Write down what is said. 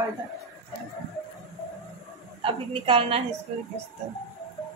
इधर अभी निकालना है इसको किस तरह।